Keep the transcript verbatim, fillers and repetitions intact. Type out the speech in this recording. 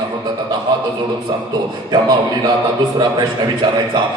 होतात. आता हात जोडून सांगतो, त्या माऊलीला आता दुसरा प्रश्न विचारायचा.